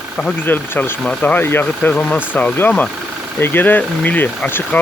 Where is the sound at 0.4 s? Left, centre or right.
Left.